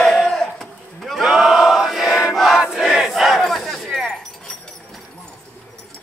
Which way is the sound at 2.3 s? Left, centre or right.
Centre.